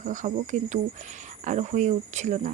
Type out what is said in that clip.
খাবো, কিন্তু আর হয়ে উঠছিল না।